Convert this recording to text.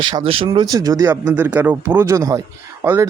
Suggestion রয়েছে, যদি আপনাদের কারো প্রয়োজন হয়। অলরেডি।